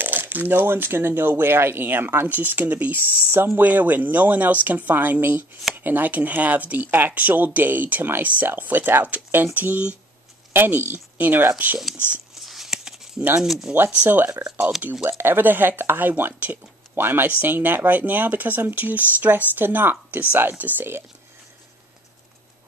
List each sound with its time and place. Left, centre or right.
0.0 s speech: right
12.4 s a sound: centre
13.4 s speech: centre
13.7 s speech: centre